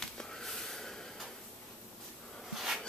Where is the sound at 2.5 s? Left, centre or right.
Centre.